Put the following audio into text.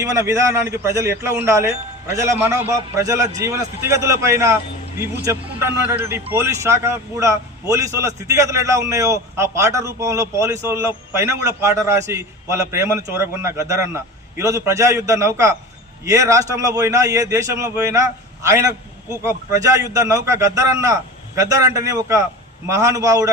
జీవన విధానానికి ప్రజలు ఎట్లా ఉండాలి, ప్రజల ప్రజల జీవన స్థితిగతులపైన నీవు చెప్పుకుంటున్నటువంటి పోలీస్ శాఖ కూడా పోలీసు వాళ్ళ స్థితిగతులు ఎలా ఉన్నాయో ఆ పాట రూపంలో పోలీసు వాళ్ళ పైన కూడా పాట రాసి వాళ్ళ ప్రేమను చూరగొన్న గద్దరన్న. ఈరోజు ప్రజాయుద్ధ నౌక ఏ రాష్ట్రంలో పోయినా ఏ దేశంలో పోయినా ఆయన ఒక ప్రజాయుద్ధ నౌక గద్దరన్న. గద్దరంటేనే ఒక మహానుభావుడు.